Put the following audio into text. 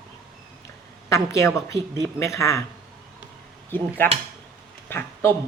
ตำแจ่วบักพริกดิบแหมค่ะ กินกับผักต้ม